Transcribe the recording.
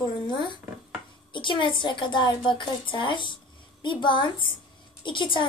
Burnu, 2 metre kadar bakır tel, bir bant, 2 tane.